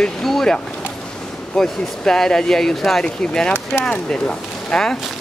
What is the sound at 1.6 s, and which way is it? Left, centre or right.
Speech, centre.